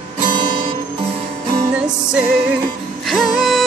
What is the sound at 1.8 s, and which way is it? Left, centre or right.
Music, centre.